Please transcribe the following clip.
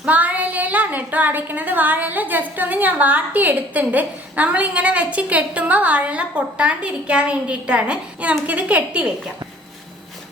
വാഴയിലാണ് കേട്ടോ അടയ്ക്കണത്. വാഴയില ജസ്റ്റ് ഒന്ന് ഞാൻ വാട്ടി എടുത്തിട്ടുണ്ട്. നമ്മളിങ്ങനെ വെച്ച് കെട്ടുമ്പോൾ വാഴയില പൊട്ടാണ്ടിരിക്കാൻ വേണ്ടിയിട്ടാണ്. ഇനി നമുക്കിത് കെട്ടി വെക്കാം.